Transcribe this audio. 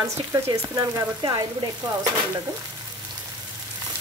Non స్టిక్లో చేస్తున్నాను కాబట్టి oil కూడా ఎక్కువ అవసరం ఉండదు.